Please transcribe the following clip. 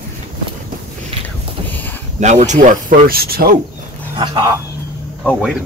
Now we're to our first tote. Haha. Oh, wait a minute.